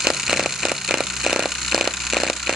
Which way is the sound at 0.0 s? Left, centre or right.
Centre.